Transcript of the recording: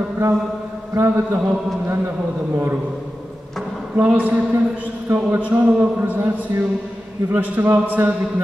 Праведного поминального Голодомору. Благослови тих, хто очолював організацію і влаштував це.